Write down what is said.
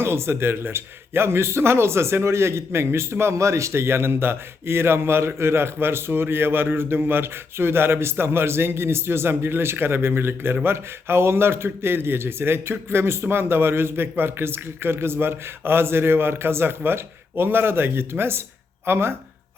Olsa derler. Ya Müslüman olsa sen oraya gitmen. Müslüman var işte yanında. İran var, Irak var, Suriye var, Ürdün var, Suudi Arabistan var. Zengin istiyorsan Birleşik Arap Emirlikleri var. Ha onlar Türk değil diyeceksin. Türk ve Müslüman da var. Özbek var, Kırgız var, Azeri var, Kazak var. Onlara da gitmez. Ama